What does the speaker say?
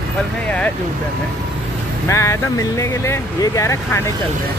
चप्पल में आया जूते में। मैं आया था मिलने के लिए, ये कह रहा खाने चल रहे हैं।